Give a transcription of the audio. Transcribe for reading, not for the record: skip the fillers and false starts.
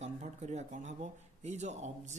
Convert କରିବା କ'ଣ ହେବ? ଏଇ ଯେଉଁ।